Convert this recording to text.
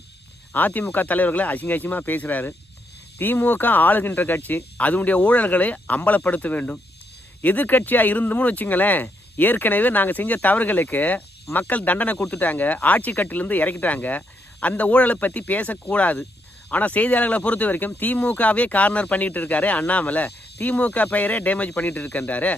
அதிமுக தலைவர்களை அசிங்க அசிங்கமாக பேசுகிறாரு. திமுக ஆளுகின்ற கட்சி, அதனுடைய ஊழல்களை அம்பலப்படுத்த வேண்டும். எதிர்கட்சியாக இருந்தோம்னு வச்சுங்களேன், ஏற்கனவே நாங்கள் செஞ்ச தவறுகளுக்கு மக்கள் தண்டனை கொடுத்துட்டாங்க, ஆட்சி கட்டிலிருந்து இறக்கிட்டாங்க. அந்த ஊழலை பற்றி பேசக்கூடாது. ஆனால் செய்தியாளர்களை பொறுத்த வரைக்கும் திமுகவே கார்னர் பண்ணிட்டு இருக்காரு அண்ணாமலை, திமுக பெயரே டேமேஜ் பண்ணிட்டு இருக்கின்றாரு.